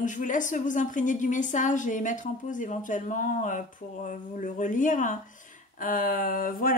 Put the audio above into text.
Je vous laisse vous imprégner du message et mettre en pause éventuellement pour vous le relire. Voilà.